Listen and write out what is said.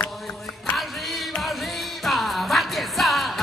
Arriba, arriba, Batiesa.